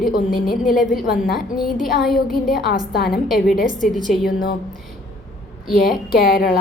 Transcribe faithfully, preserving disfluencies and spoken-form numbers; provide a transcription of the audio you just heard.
ഒന്നിന് നിലവിൽ വന്ന നീതി ആയോഗിന്റെ ആസ്ഥാനം എവിടെ സ്ഥിതി ചെയ്യുന്നു? എ കേരള.